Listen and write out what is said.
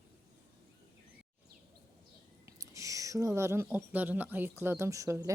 Şuraların otlarını ayıkladım şöyle.